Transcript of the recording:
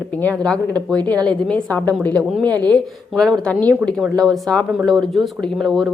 இருப்பீங்க. அந்த டாக்டர் கிட்ட போயிட்டு என்னால் எதுவுமே சாப்பிட முடியல, உண்மையாலேயே உங்களால் ஒரு தண்ணியும் குடிக்க முடியல, ஒரு சாப்பிட முடியல, ஒரு ஜூஸ் குடிக்க முடியல, ஒரு